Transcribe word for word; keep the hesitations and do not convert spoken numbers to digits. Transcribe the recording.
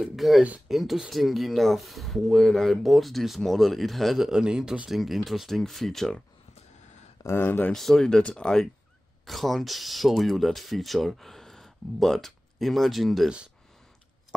Guys, interesting enough, when I bought this model, it had an interesting, interesting feature. And I'm sorry that I can't show you that feature, but imagine this.